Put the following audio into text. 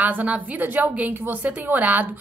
Na vida de alguém que você tem orado.